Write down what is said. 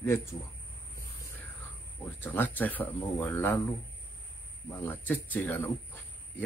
Le Atua, o le tagata e faamaualalo ma gatete i lana upu.